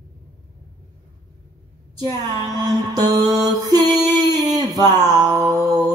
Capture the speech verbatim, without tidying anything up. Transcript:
Chàng từ khi vào.